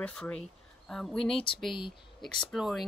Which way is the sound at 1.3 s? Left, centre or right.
Left.